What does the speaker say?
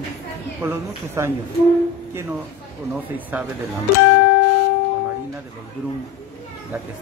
Por los muchos años, ¿quién no conoce y sabe de la Marina de los Brun, la que